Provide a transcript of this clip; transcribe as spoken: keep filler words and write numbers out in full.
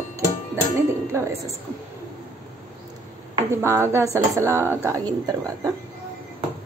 దాన్ని దీంట్లో వేసేసుకో. ఇది బాగా సలసలా కాగిన తర్వాత.